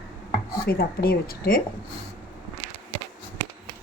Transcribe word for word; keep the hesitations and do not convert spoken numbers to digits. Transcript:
இப்போ இதை அப்படியே வச்சுட்டு.